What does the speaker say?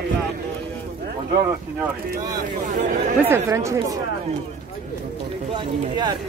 Buongiorno signori. Questo è francese.